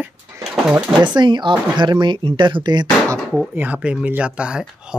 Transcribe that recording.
और जैसे ही आप घर में इंटर होते हैं तो आपको यहाँ पे मिल जाता है।